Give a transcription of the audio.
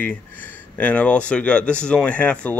And I've also got, this is only half the